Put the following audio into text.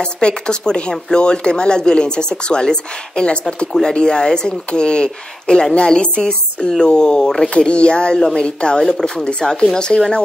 Aspectos, por ejemplo, el tema de las violencias sexuales en las particularidades en que el análisis lo requería, lo ameritaba y lo profundizaba, que no se iban a